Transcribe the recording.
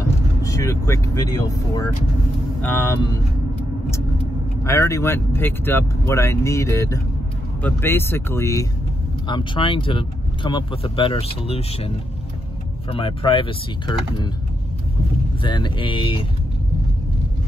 Shoot a quick video for. I already went and picked up what I needed, but basically I'm trying to come up with a better solution for my privacy curtain than a